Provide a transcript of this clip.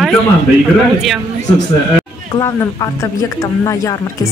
Команда играет. Обалденный. Собственно, Главным арт-объектом на ярмарке.